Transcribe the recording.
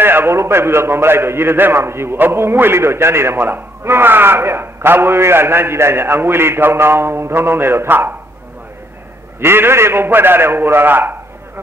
အကုန်လုံးပက်ပြီးတော့သွန်ပလိုက်တော့ရေတစ်စက်မှမရှိဘူး။အပူငွေ့လေးတော့ကျန်းနေတယ်မဟုတ်လား။ မှန်ပါဗျာ။ ခါဝေးဝေးကလှမ်းကြည့်လိုက်ရင်အငွေ့လေးထောင်းထောင်းထောင်းထောင်းနေတော့ထရေတွေတွေကိုဖွက်ထားတယ်ဟိုကိုတော်က။